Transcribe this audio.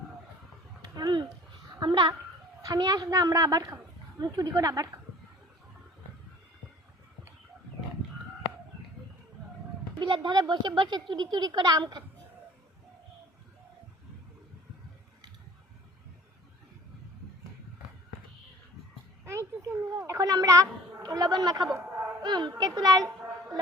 আমরা থামিয়ে আসলে আমরা আবার খাবো, আমি চুরি করে আবার খাবো। বিলের ধারে বসে বসে চুরি চুরি করে আম খাচ্ছি। এখন আমরা লবণ মাখাবো। তেঁতুল আর।